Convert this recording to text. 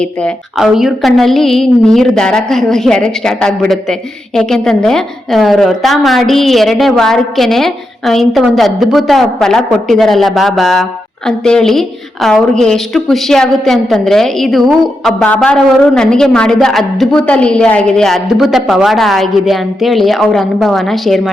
ಇವ್ರ ಕಣ್ಣಲ್ಲಿ ನೀರು ಧಾರಾಕಾರವಾಗಿ ಹರಿಯಕ್ ಸ್ಟಾರ್ಟ್ ಆಗ್ಬಿಡುತ್ತೆ. ಯಾಕೆಂತಂದ್ರೆ ವ್ರತ ಮಾಡಿ ಎರಡನೇ ವಾರಕ್ಕೆನೆ ಇಂಥ ಒಂದು ಅದ್ಭುತ ಫಲ ಕೊಟ್ಟಿದಾರಲ್ಲ ಬಾಬಾ ಅಂತೇಳಿ ಅವ್ರಿಗೆ ಎಷ್ಟು ಖುಷಿ ಆಗುತ್ತೆ ಅಂತಂದ್ರೆ, ಇದು ಬಾಬಾರವರು ನನಗೆ ಮಾಡಿದ ಅದ್ಭುತ ಲೀಲೆ ಆಗಿದೆ, ಅದ್ಭುತ ಪವಾಡ ಆಗಿದೆ ಅಂತೇಳಿ ಅವ್ರ ಅನುಭವನ ಶೇರ್.